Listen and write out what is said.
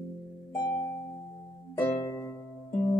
(no speech)